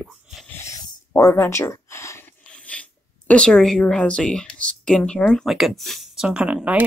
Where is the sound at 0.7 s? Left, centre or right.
Left.